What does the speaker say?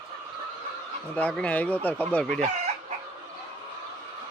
હું તો આગળ આવ્યો તાર ખબર પડ્યા.